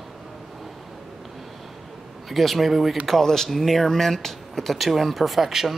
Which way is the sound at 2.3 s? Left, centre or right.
Centre.